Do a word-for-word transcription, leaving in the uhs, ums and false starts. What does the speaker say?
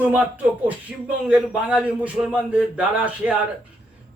শুধুমাত্র পশ্চিমবঙ্গের বাঙালি মুসলমানদের দ্বারা সে আর।